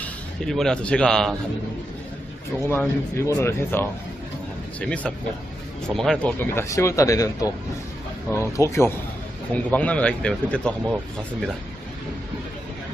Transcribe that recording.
일본에 와서 제가 한 조그만 일본어를 해서 재밌었고 조만간에 또 올 겁니다. 10월 달에는 또 도쿄 공구 박람회가 있기 때문에 그때 또 한번 올 것 같습니다.